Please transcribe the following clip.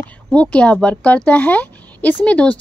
वो क्या वर्क करता है। इसमें दोस्तों।